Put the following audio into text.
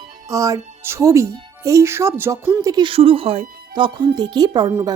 আর ছবি এই সব যখন থেকে শুরু হয় তখন থেকেই পর্নোগ্রাফি।